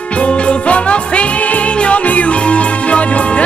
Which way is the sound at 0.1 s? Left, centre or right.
Left.